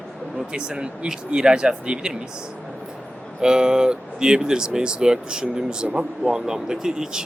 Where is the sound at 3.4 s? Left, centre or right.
Centre.